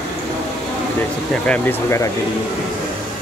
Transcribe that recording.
देख सकते हैं फैमिलीज वगैरह के लिए।